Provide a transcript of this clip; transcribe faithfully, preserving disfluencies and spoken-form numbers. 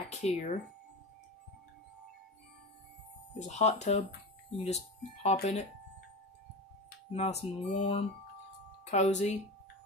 Back here, there's a hot tub. You can just hop in it. Nice and warm, cozy.